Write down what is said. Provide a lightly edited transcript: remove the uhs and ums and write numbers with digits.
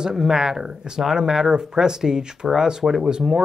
Matter. It's not a matter of prestige. For us, what it was more